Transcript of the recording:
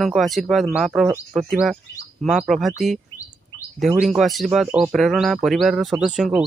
ଆଶୀର୍ବାଦ, ମା ପ୍ରତିଭା, ମା ପ୍ରଭାତୀ ଦେହୁରୀଙ୍କ ଆଶୀର୍ବାଦ ଓ ପ୍ରେରଣା, ପରିବାରର ସଦସ୍ୟଙ୍କ।